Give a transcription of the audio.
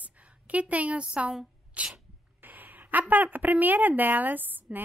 que tem o som ch. A primeira delas, né,